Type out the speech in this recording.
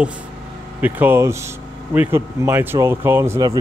Because we could mitre all the corners and every